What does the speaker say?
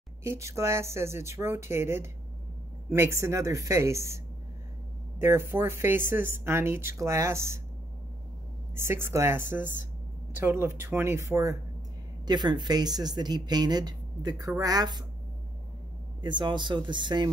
Each glass, as it's rotated, makes another face. There are 4 faces on each glass, 6 glasses, a total of 24 different faces that he painted. The carafe is also the same.